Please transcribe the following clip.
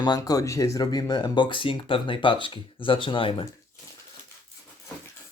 Siemanko, dzisiaj zrobimy unboxing pewnej paczki. Zaczynajmy.